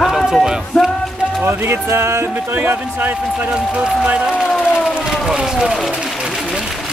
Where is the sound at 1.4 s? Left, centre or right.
Right.